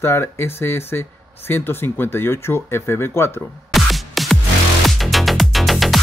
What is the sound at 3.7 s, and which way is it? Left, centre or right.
Music, centre.